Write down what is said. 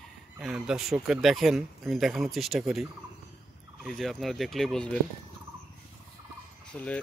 দর্শক দেখেন, আমি দেখানোর চেষ্টা করি, এই যে আপনারা দেখলেই বুঝবেন। আসলে।